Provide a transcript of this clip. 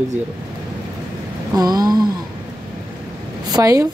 0. Oh. 5.